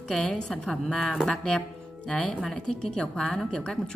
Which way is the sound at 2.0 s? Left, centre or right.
Left.